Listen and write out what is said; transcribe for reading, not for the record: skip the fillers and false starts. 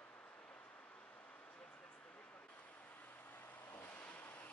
Also wenn es nicht.